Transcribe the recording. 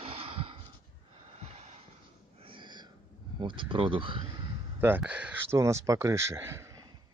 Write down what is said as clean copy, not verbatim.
Вот продух. Так, что у нас по крыше?